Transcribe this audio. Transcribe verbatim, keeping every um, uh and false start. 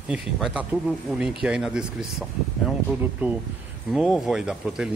Enfim, vai estar tudo o link aí na descrição. É um produto novo aí da Protelink.